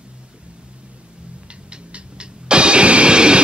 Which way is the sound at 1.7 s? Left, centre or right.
Right.